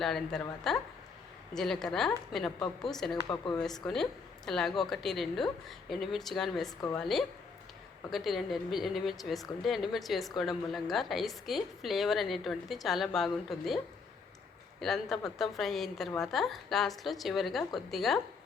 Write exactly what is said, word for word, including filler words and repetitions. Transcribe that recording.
ఆడిన తర్వాత జీలకర్ర, మినప్పప్పు, శనగపప్పు వేసుకొని అలాగే ఒకటి రెండు ఎండుమిర్చి కానీ వేసుకోవాలి. ఒకటి రెండు ఎండు ఎండుమిర్చి వేసుకుంటే, ఎండుమిర్చి వేసుకోవడం మూలంగా రైస్కి ఫ్లేవర్ అనేటువంటిది చాలా బాగుంటుంది. ఇదంతా మొత్తం ఫ్రై అయిన తర్వాత లాస్ట్లో చివరిగా కొద్దిగా.